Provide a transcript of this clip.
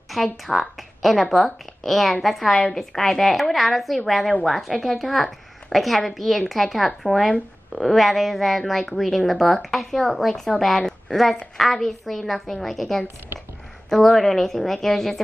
TED Talk in a book, and that's how I would describe it. I would honestly rather watch a TED Talk, like have it be in TED Talk form, rather than like reading the book. I feel like so bad. That's obviously nothing like against the Lord or anything. Like it was just a